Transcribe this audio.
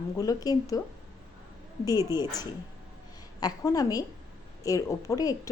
আমগুলো কিন্তু দিয়ে দিয়েছি। এখন আমি এর ওপরে একটু।